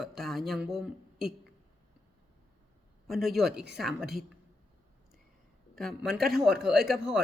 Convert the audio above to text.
ตายังบ่อีก เพิ่นหยอดอีก 3 อาทิตย์ ก็มันก็ถอด เขาเอ้ยก็ถอด